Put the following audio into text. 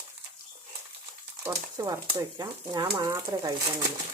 കുറച്ച് വറുത്ത് വയ്ക്കാം. ഞാൻ മാത്രമേ കഴിക്കാനുള്ളൂ.